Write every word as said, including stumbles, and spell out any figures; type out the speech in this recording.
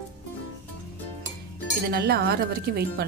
இது நல்லா ஆற வரைக்கும் வெயிட் பண்ணலாம்.